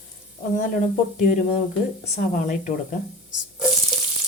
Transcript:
ഒന്ന് നല്ലോണം പൊട്ടി വരുമ്പോൾ നമുക്ക് സവാള ഇട്ട് കൊടുക്കാം.